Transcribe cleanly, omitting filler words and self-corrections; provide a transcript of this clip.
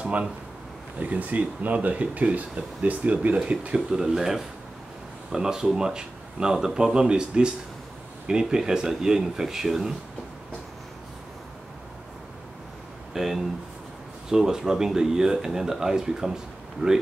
Month, you can see now the head tilt is, there's still a bit of head tilt to the left, but not so much. Now the problem is this guinea pig has an ear infection, and so was rubbing the ear, and then the eyes becomes red.